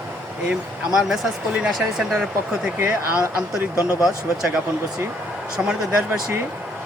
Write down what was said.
এই আমার মেসার্স পলি নার্সারি সেন্টারের পক্ষ থেকে আন্তরিক ধন্যবাদ, শুভেচ্ছা জ্ঞাপন করছি। সম্মানিত দেশবাসী,